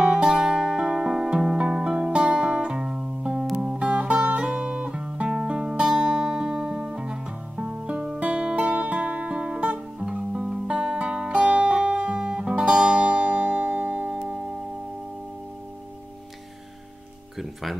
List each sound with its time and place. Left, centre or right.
0.0 s music: right
1.6 s music: right
17.4 s music: centre